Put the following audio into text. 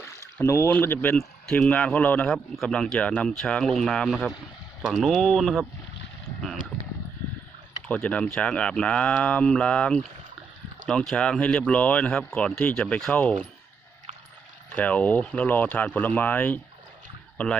อันนู้นก็จะเป็นทีมงานของเรานะครับกำลังจะนำช้างลงน้ำนะครับ ฝั่งนู้นนะครับ นะครับ ก็จะนำช้างอาบน้ำล้าง น้องช้างให้เรียบร้อยนะครับ ก่อนที่จะไปเข้า แถวแล้วรอทานผลไม้ ออนไลน์